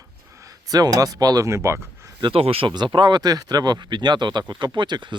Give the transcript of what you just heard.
Це у нас паливний бак. Для того, щоб заправити, треба підняти отак от капотик.